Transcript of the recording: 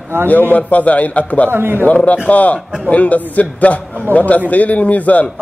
يوم الفزع الأكبر، والرخاء عند الشدة، وتثقيل الميزان.